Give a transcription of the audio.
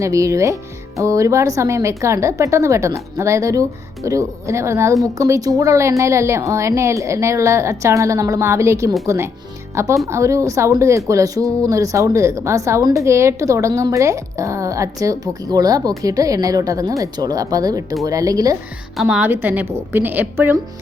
വീഴുവേ. ഒരുപാട് സമയം വെക്കാണ്ട് പെട്ടെന്ന് പെട്ടെന്ന്, അതായത് ഒരു ഒരു എന്നാ പറയുന്നത്, അത് മുക്കുമ്പോൾ ഈ ചൂടുള്ള എണ്ണയിലല്ലേ, എണ്ണയിലുള്ള അച്ചാണല്ലോ നമ്മൾ മാവിലേക്ക് മുക്കുന്നത്. അപ്പം ഒരു സൗണ്ട് കേൾക്കുമല്ലോ, ഷൂന്നൊരു സൗണ്ട് കേൾക്കും. ആ സൗണ്ട് കേട്ട് തുടങ്ങുമ്പോഴേ അച്ച് പൊക്കിക്കോളുക. പൊക്കിയിട്ട് എണ്ണയിലോട്ട് അതങ്ങ് വെച്ചോളുക. അപ്പോൾ അത് വിട്ടുപോരും, അല്ലെങ്കിൽ ആ മാവിൽ തന്നെ പോകും. പിന്നെ എപ്പോഴും.